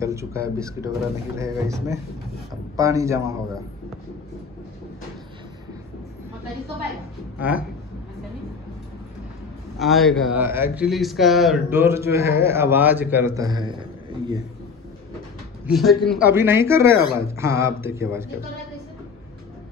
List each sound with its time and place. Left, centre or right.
0.0 s speech: centre
7.3 s a man's voice: centre
9.8 s speech: centre
15.6 s speech: centre